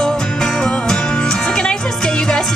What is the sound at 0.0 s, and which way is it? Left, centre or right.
Music, centre.